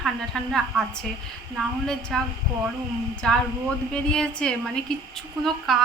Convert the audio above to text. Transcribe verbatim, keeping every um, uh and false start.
ঠান্ডা ঠান্ডা আছে, না হলে যা গরম, যা রোদ বেরিয়েছে, মানে কিচ্ছু কোনো কাজ।